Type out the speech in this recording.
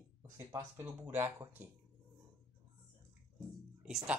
Você passa pelo buraco aqui. Está